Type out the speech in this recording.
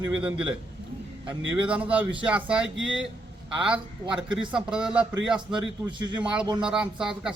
निवेदन दिलंय आणि निवेदनाचा विषय असा आहे की आज वारकरी संप्रदायाला प्रिय असणारी तुळशीची माळ बोलणारा आमचा आज.